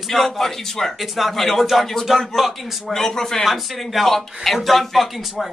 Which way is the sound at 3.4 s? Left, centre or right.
Centre.